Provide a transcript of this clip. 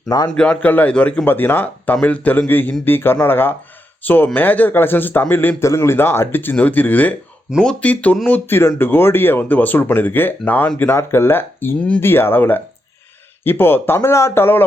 4 நாட்களில் இது வரைக்கும் பார்த்தீங்கன்னா Tamil, Telugu, Hindi, Karnataka, so major collections தமிழ்லையும் தெலுங்குலையும் தான் அடித்து நிறுத்தியிருக்குது. 192 கோடியை வந்து வசூல் பண்ணியிருக்கு 4 நாட்களில் இந்திய அளவில். இப்போது தமிழ்நாட்டு அளவில்.